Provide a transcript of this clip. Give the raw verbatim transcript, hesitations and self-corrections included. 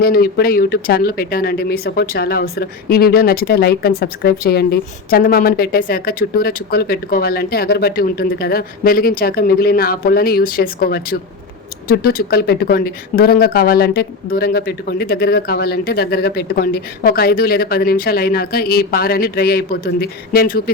నేను ఇప్పుడే YouTube channel పెట్టానండి. మీ సపోర్ట్ చాలా అవసరం. ఈ వీడియో నచ్చితే like and subscribe చేయండి. చందమామని పెట్టేశాక చుట్టూరా చుక్కలు పెట్టుకోవాలంటే అగరబత్తి ఉంటుంది కదా, వెలిగించాక మిగిలిన ఆ పుల్లని యూస్ చేసుకోవచ్చు. చుట్టూ చుక్కలు పెట్టుకోండి. దూరంగా కావాలంటే దూరంగా పెట్టుకోండి, దగ్గరగా కావాలంటే దగ్గరగా పెట్టుకోండి. ఒక ఐదు లేదా పది నిమిషాలు అయినాక ఈ పారని డ్రై అయిపోతుంది. నేను చూపి.